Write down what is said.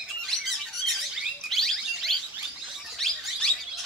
(no speech)